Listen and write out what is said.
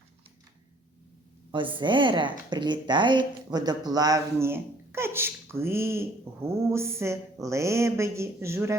Озера прилітають водоплавні качки, гуси, лебеді, журавлі.